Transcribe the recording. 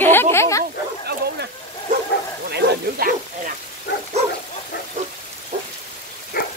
Kìa kìa kìa. Đâu nè. Con này lên dữ ta. Đây nè.